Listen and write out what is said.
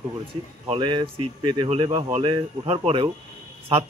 করেছি। হলে সিট পেতে হলে বা হলে ওঠার পরেও ছাত্র।